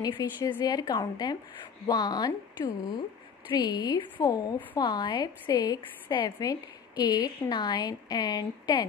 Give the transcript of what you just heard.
Many fishes here? Count them. 1, 2, 3, 4, 5, 6, 7, 8, 9 and 10.